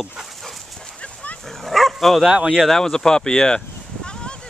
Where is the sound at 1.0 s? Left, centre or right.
Left.